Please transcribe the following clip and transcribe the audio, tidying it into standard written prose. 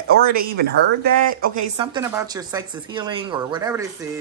Or they even heard that. Okay, something about your sex is healing or whatever this is.